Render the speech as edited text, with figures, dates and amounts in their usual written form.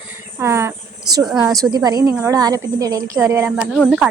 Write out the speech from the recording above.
ശ്രുതി പറയും, നിങ്ങളോട് ആരപ്പം ഇതിന്റെ ഇടയിൽ കയറി വരാൻ പറഞ്ഞത്, ഒന്ന്.